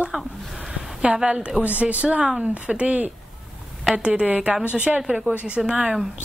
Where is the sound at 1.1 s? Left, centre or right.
Right.